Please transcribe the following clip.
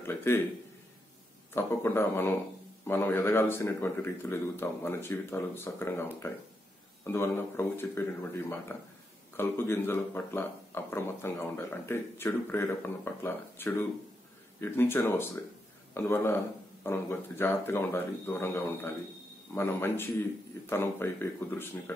అయితే తప్పకుండా మనం ఎదగాల్సినటువంటి రీతిలో ఎదుగుతాం, మన జీవితాలు సక్రంగా ఉంటాయి. అందువలన ప్రభు చెప్పేటటువంటి మాట, కలుపు గింజల పట్ల అప్రమత్తంగా ఉండాలి. అంటే చెడు ప్రేరేపణ పట్ల, చెడు ఎటు నుంచైనా వస్తుంది. అందువల్ల మనం కొంచెం జాగ్రత్తగా ఉండాలి, దూరంగా ఉండాలి. మన మంచి తనంపై ఎక్కువ దృష్టిని.